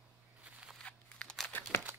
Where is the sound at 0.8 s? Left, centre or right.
Centre.